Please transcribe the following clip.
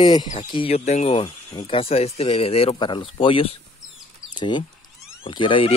Aquí yo tengo en casa este bebedero para los pollos, ¿sí? Cualquiera diría.